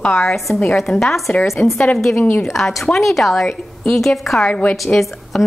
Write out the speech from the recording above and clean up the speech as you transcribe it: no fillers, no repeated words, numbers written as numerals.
Are Simply Earth ambassadors, instead of giving you a $20 eGift card, which is a